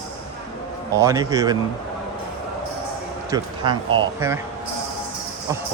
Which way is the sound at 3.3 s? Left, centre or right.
Centre.